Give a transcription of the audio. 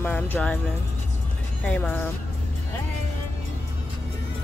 Mom driving. Hey, Mom. Hey.